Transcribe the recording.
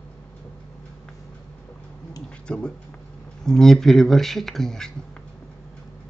Чтобы не переборщить, конечно.